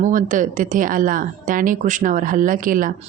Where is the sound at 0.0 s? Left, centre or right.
Right.